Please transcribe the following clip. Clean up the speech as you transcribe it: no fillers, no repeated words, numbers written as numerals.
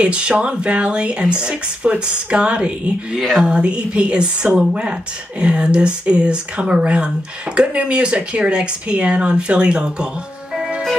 It's Sean Valley and 6 Foot Scotty. Yeah. The EP is Silhouette, and this is Come Around. Good new music here at XPN on Philly Local.